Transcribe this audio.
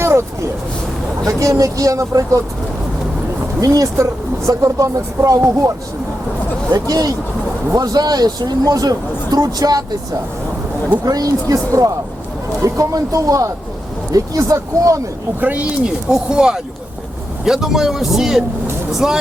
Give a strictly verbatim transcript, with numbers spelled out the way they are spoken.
Виродки, таким як є, наприклад, міністр закордонних справ Угорщини, який вважає, що він може втручатися в українські справи і коментувати, які закони Україні ухвалювати. Я думаю, ви всі знаєте.